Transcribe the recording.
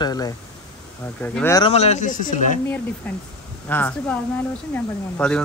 അല്ലേ? ഓക്കെ. വേറെ മലയാള സിസ്റ്റേഴ്സ് അല്ലേ? 1 year difference. 14 വർഷം, ഞാൻ 13.